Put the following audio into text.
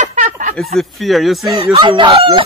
It's the fear. You see what?